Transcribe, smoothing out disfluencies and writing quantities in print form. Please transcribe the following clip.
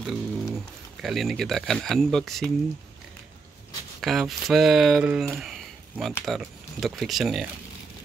Tuh, kali ini kita akan unboxing cover motor untuk Vixion ya.